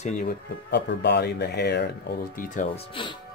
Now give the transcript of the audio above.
Continue with the upper body and the hair and all those details.